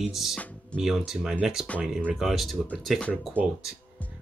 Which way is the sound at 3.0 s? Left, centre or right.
Left.